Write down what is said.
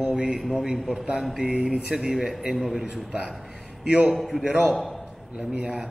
Nuove importanti iniziative e nuovi risultati. Io chiuderò la mia